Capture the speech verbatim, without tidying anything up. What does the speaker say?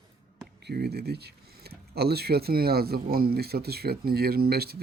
Q V dedik. Alış fiyatını yazdık on dedik. Satış fiyatını yirmi beş dedik.